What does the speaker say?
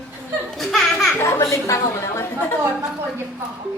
มันดึงตังค์ออกมาแล้ว มากดมากดหยิบกล่อง